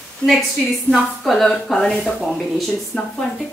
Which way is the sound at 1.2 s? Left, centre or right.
Centre.